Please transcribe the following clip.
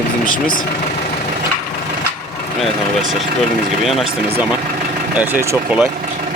Bizim işimiz. Evet arkadaşlar, gördüğünüz gibi yanaştığınız zaman her şey çok kolay.